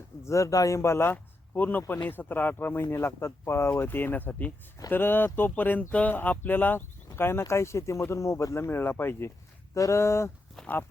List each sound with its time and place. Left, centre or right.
0.3 s speech: left
9.7 s speech: left